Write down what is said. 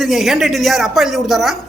Hand writing யார் அப்பா எழுதி கொடுத்தாரா?